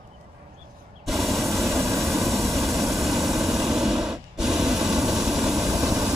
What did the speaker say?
(no speech)